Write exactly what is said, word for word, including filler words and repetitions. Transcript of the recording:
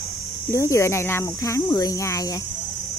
Lứa dừa này là một tháng mười ngày rồi.